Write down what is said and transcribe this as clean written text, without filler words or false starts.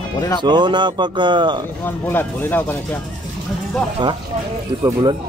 So napaka Bulad, Bolinao pa na siya. Ha? Di pa bulad?